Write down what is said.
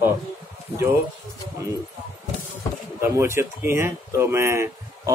जो दमोह क्षेत्र की हैं, तो मैं।